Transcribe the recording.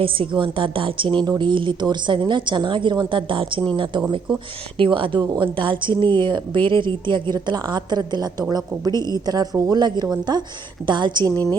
ಸಿಗುವಂಥ ದಾಲ್ಚಿನ್ನಿ ನೋಡಿ ಇಲ್ಲಿ ತೋರಿಸ್ತಾ ಇದೀನ. ಚೆನ್ನಾಗಿರುವಂಥ ದಾಲ್ಚಿನ್ನಿನ ತೊಗೊಬೇಕು ನೀವು. ಅದು ಒಂದು ದಾಲ್ಚಿನ್ನಿ ಬೇರೆ ರೀತಿಯಾಗಿರುತ್ತಲ್ಲ, ಆ ಥರದ್ದೆಲ್ಲ ತೊಗೊಳಕ್ಕೆ ಹೋಗ್ಬಿಡಿ. ಈ ಥರ ರೋಲಾಗಿರುವಂಥ ದಾಲ್ಚಿನ್ನಿನೇ.